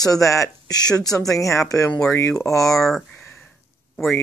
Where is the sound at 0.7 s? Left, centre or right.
Left.